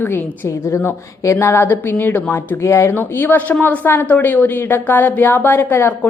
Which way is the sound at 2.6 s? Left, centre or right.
Left.